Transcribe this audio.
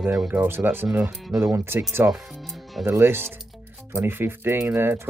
There we go. So that's another one ticked off of the list. 2015 there,